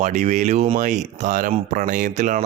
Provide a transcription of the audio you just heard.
വടിവേലുവുമായി താരം പ്രണയത്തിലാണ്.